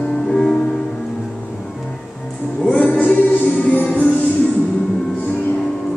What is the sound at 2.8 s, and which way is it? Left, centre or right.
Music, left.